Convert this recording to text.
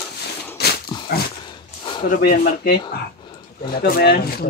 Ito na ba yan, Marke? Ito ba yan?